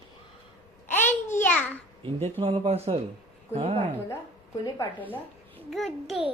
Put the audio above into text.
India. इंडियातून आलं parcel. कोणी पाठवलं? कोणी पाठवलं? गुड्डी.